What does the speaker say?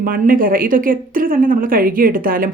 മണ്ണ് കറ ഇതൊക്കെ എത്ര തന്നെ നമ്മൾ കഴുകിയെടുത്താലും.